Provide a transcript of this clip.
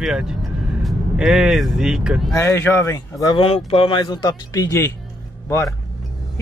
Viado. É zica. Aí, jovem, agora vamos para mais um top speed aí. Bora.